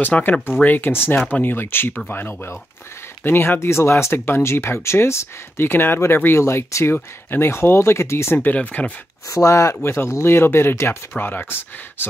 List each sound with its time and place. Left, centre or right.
0.0 s speech: left
8.5 s speech: left
9.3 s speech: left
9.8 s speech: left